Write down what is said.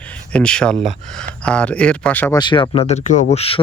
ইনশাল্লাহ। আর এর পাশাপাশি আপনাদেরকে অবশ্যই।